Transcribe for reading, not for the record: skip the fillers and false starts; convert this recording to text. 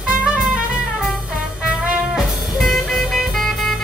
(no speech)